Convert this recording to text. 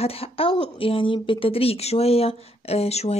هتحققه يعني بالتدريج شوية شوية.